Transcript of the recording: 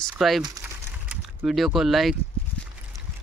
Subscribe, video को like.